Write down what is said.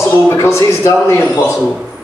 Because he's done the impossible.